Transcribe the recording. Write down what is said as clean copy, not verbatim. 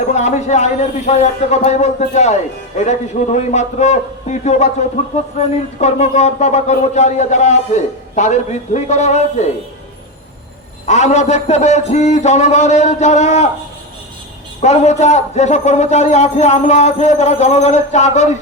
এবং আমি সেই আইনের বিষয়ে একটা কথাই বলতে চাই, এটা কি শুধুই মাত্র তৃতীয় বা চতুর্থ শ্রেণীর কর্মকর্তা বা কর্মচারী যারা আছে তাদের বৃদ্ধি করা হয়েছে? আমরা দেখতে পেয়েছি জনগণের যারা যেসব কর্মচারী আছে, আমলা আছে, যারা জনগণের চাকর।